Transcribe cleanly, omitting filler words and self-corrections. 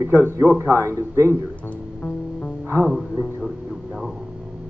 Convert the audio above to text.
Because your kind is dangerous. How little you know.